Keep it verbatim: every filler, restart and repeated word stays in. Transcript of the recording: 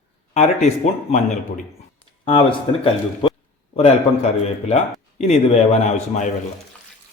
അര ടീസ്പൂൺ മഞ്ഞൾപ്പൊടി, ആവശ്യത്തിന് കല്ലുപ്പ്, ഒരല്പം കറിവേപ്പില. ഇനി ഇത് വേവാൻ ആവശ്യമായ വെള്ളം.